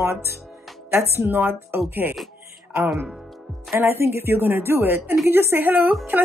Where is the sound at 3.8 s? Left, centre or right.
Right.